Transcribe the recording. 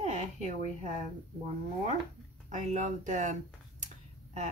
Yeah, here we have one more. I love the